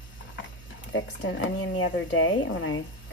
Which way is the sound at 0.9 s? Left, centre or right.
Left.